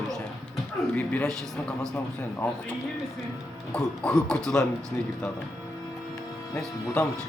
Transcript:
Şey. Bir bira şişesinin kafasına vursaydın. Al kutuların içine girdi adam. Neyse, buradan mı çık?